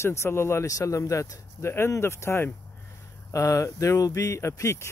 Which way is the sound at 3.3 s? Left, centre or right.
Left.